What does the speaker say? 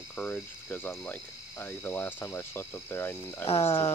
Courage because I'm like, the last time I slept up there, I was too